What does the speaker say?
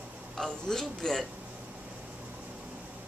A little bit.